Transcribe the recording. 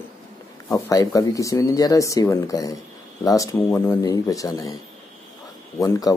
अब 5 का भी किसी में नहीं जा रहा है, 7 का है। लास्ट में 1 1 नहीं बचाना है, 1 का।